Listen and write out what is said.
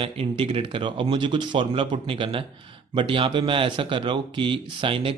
Integrate कर रहा हूँ। अब मुझे कुछ फॉर्मूला पुट नहीं करना है, बट यहाँ पे मैं ऐसा कर रहा हूँ कि साइन।